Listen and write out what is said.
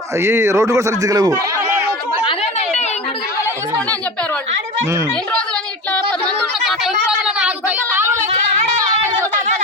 ఈ రోడ్డు కూడా సరిగ్గా లేవు. అదేంటంటే ఇంకుడు గింతలే తీసుకోండి అని చెప్పారు వాళ్ళు. ఎన్ని రోజులని ఇట్లా 10 మంది ఉన్న కాట ఎన్ని రోజులని ఆగుతాయి? కాలువలు అయితే.